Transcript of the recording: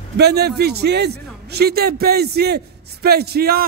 Beneficiezi și de pensie specială.